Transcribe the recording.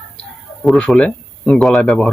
পুরুষ হলে গলায় ব্যবহার।